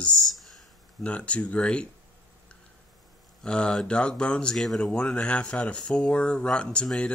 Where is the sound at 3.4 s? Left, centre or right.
Centre.